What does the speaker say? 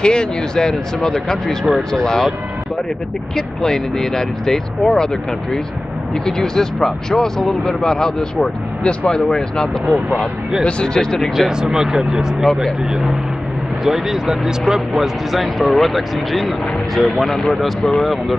Can use that in some other countries where it's allowed, but if it's a kit plane in the United States or other countries, you could use this prop. Show us a little bit about how this works. This, by the way, is not the full prop. Yes, this is just an example. Just a mock-up, yes, exactly. Okay. Yeah. The idea is that this prop was designed for a Rotax engine, the 100 horsepower,